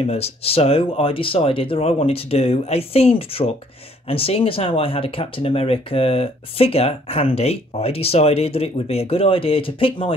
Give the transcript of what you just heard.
So I decided that I wanted to do a themed truck, and seeing as how I had a Captain America figure handy, I decided that it would be a good idea to pick my